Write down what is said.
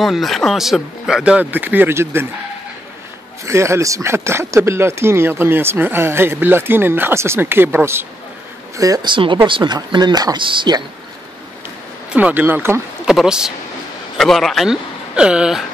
النحاس بأعداد كبيرة جدا. فهي هالاسم حتى باللاتيني أظن اسمه، هي باللاتيني النحاس اسمه كيبروس، فاسم قبرص منها من النحاس يعني. مثل ما قلنا لكم قبرص عبارة عن.